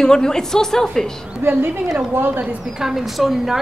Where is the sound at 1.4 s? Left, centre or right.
Right.